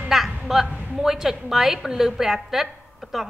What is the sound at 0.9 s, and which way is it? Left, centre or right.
A woman's voice, centre.